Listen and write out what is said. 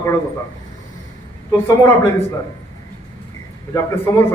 पडत होता तो समोर आपल्याला दिसणार आहे, म्हणजे आपल्या समोर.